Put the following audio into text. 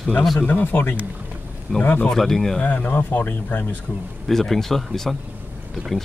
Number 14. No, no flooding. Yeah. Yeah, number 14 primary school. This is a principal, this one? The principal.